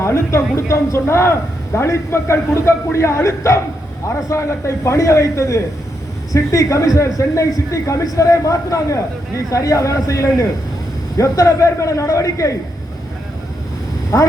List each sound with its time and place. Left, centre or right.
0.0 s a man's voice: left
14.1 s a man's voice: left